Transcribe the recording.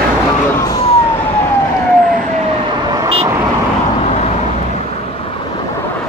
Lunch.